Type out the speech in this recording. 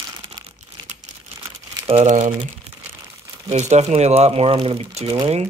But there's definitely a lot more I'm going to be doing.